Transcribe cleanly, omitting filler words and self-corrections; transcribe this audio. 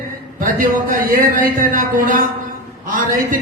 ప్రతి ఒక్క ఏ రైతైనా కూడా ఆ రైతు.